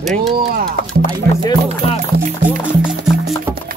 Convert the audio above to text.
Boa! Vai ser no sábado.